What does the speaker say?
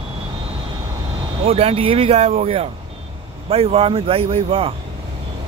ओ dent ये भी गायब हो गया भाई, वाह अमित भाई, भाई वाह।